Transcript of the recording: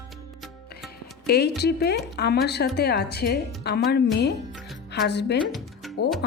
এই ট্রিপে আমার সাথে আছে আমার মেয়ে, হাজবেন্ড ও।